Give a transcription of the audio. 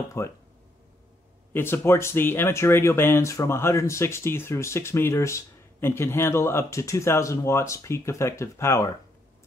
Output. It supports the amateur radio bands from 160 through 6 meters and can handle up to 2,000 watts peak effective power.